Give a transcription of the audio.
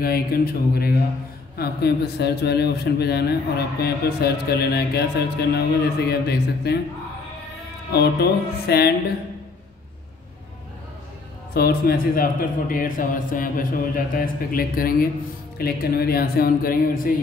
Icon show करेगा। आपको यहाँ पर सर्च वाले ऑप्शन पे जाना है और आपको यहाँ पर सर्च कर लेना है। क्या सर्च करना होगा, जैसे कि आप देख सकते हैं auto send source message after 48 hours, तो यहाँ पर शो हो जाता है। इस पर क्लिक करेंगे। क्लिक करने के बाद यहाँ से ऑन करेंगे और इसे।